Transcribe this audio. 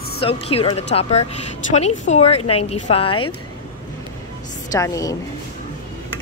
So cute, or the topper, $24.95. Stunning.